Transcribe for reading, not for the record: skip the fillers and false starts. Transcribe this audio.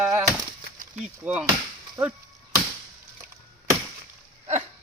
কি কম।